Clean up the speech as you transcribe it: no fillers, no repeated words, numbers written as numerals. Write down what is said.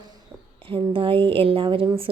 എന്തായി, എല്ലാവരും?